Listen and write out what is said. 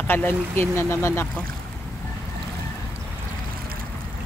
Kalamigin na naman ako.